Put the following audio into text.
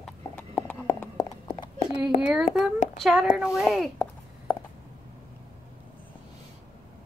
Do you hear them chattering away?